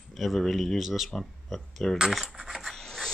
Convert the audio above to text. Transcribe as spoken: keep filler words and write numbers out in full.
Ever really use this one, but there it is.